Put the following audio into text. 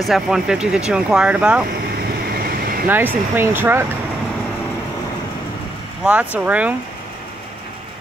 F-150 that you inquired about. Nice and clean truck. Lots of room.